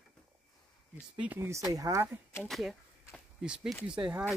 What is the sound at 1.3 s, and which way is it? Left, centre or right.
Speech, right.